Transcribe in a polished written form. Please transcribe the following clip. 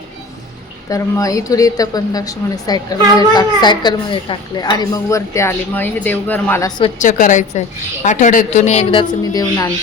तर मग इथून इथं पण लक्ष्मण सायकलमध्ये टाकले आणि मग वरती आली. मग हे देवघर मला स्वच्छ करायचं आहे. आठवड्यातून एकदाच मी देऊन आणते.